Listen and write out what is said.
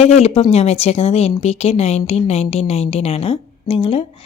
കയ്യിലിപ്പം ഞാൻ വെച്ചേക്കുന്നത് NPK 19 19 19 ആണ്. നിങ്ങൾ